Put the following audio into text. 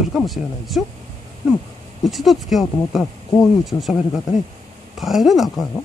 るかもしれないでしょ。でも、うちと付き合おうと思ったら、こういううちの喋り方に耐えれなあかんよ。